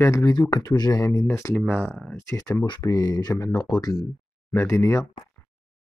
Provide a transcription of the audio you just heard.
في هذا الفيديو كنتوجه يعني الناس اللي ما تيهتموش بجمع النقود المعدنية.